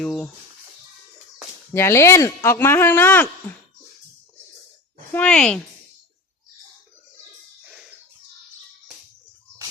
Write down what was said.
อยู่ อย่าเล่น ออกมาข้างนอก ห้วย